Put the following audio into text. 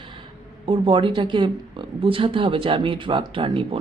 ওর বডিটাকে বোঝাতে হবে যে আমি এই ড্রাগটা নিব।